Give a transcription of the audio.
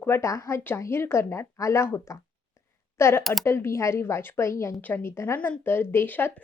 मुखवटा हा जाहीर करण्यात आला होता. तर अटल बिहारी वाजपेयी यांच्या निधनानंतर देशात.